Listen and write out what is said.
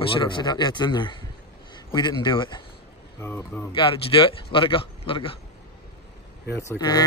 Push it upside down. Yeah, it's in there. We didn't do it. Oh, boom. Got it. Did you do it? Let it go. Let it go. Yeah, it's like.